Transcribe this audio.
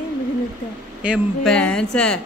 मुझे लगता है। ये भैंस है।